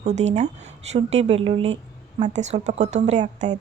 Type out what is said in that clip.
ಪುದೀನ, ಶುಂಠಿ, ಬೆಳ್ಳುಳ್ಳಿ ಮತ್ತು ಸ್ವಲ್ಪ ಕೊತ್ತಂಬರಿ ಹಾಕ್ತಾಯಿದ್ದೀನಿ.